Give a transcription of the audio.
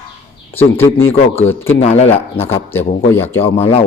ซึ่งคลิปนี้ก็เกิดขึ้นนานแล้วล่ะนะครับ แต่ผมก็อยากจะเอามาเล่า